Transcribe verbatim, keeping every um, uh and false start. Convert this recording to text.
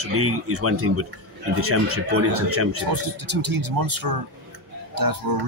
League is one thing, but in the championship, going into the championship. The, the two teams in Munster that were.